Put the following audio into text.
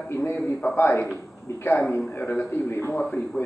In early papyri becoming relatively more frequent.